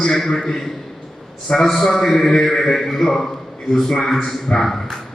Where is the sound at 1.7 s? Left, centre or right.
Centre.